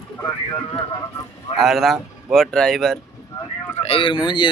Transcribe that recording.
அவர் தான் boat driver. Driver மூஞ்சி.